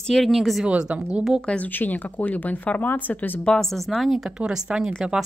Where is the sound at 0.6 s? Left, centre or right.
Centre.